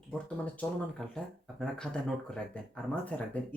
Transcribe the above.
বর্তমানে চলমান কালটা আপনারা খাতায় নোট করে রাখবেন আর মাথায় রাখবেন।